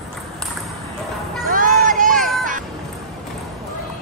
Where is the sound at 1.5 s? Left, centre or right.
Right.